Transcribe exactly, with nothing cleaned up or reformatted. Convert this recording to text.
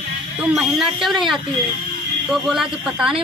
तुम महीना क्यों नहीं आती है? तो बोला कि पता नहीं।